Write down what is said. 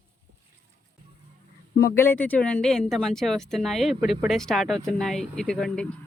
మొగ్గలైతే చూడండి ఎంత మంచిగా వస్తున్నాయో, ఇప్పుడిప్పుడే స్టార్ట్ అవుతున్నాయి. ఇదిగోండి.